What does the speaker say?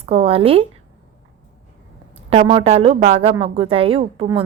వేసుకోవాలి. టమోటాలు బాగా మగ్గుతాయి ఉప్పు.